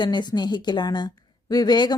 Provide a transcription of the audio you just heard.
തന്നെ സ്നേഹിക്കലാണ്. വിവേകം.